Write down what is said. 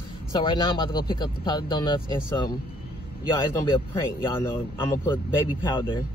So right now I'm about to go pick up the powdered donuts and some, you all, it's going to be a prank, you all know. I'm going to put baby powder.